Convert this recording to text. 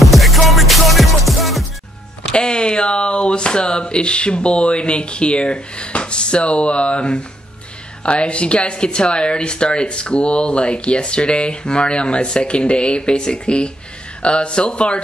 They call me Tony Montana. Hey y'all, what's up? It's your boy Nick here. So, as you guys can tell, I already started school like yesterday. I'm already on my second day, basically. So far